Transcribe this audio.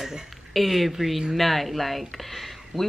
Every night, like, we